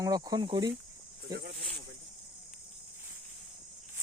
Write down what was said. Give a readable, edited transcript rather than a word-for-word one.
সংরক্ষণ করি।